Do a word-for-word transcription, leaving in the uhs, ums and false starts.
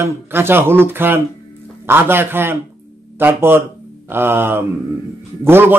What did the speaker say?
কাঁচা হলুদ খান, আদা খান, তারপর গোলমরিচ।